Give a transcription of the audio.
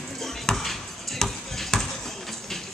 Party hop, take me back to the old school.